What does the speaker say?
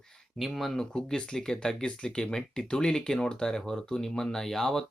ನಿಮ್ಮನ್ನು ಕುಗ್ಗಿಸ್ಲಿಕ್ಕೆ, ತಗ್ಗಿಸ್ಲಿಕ್ಕೆ, ಮೆಟ್ಟಿ ತುಳಿಲಿಕ್ಕೆ ನೋಡ್ತಾರೆ ಹೊರತು ನಿಮ್ಮನ್ನು ಯಾವತ್ತೂ.